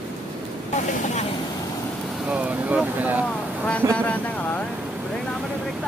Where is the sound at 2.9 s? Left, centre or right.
Right.